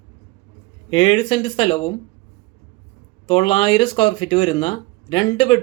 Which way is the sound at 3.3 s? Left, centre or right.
Left.